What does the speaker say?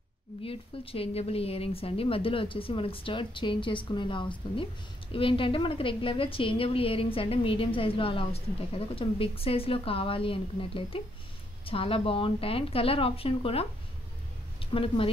Beautiful changeable ear rings అండి. మధ్యలో వచ్చేసి మనకి స్టర్ట్ చేంజ్ చేసుకునేలా వస్తుంది. ఇవేంటంటే మనకి రెగ్యులర్గా changeable ear rings అంటే మీడియం సైజ్లో అలా వస్తుంటాయి కదా, కొంచెం బిగ్ సైజ్లో కావాలి అనుకున్నట్లయితే చాలా బాగుంటాయి. And colour option కూడా మనకు మరీ.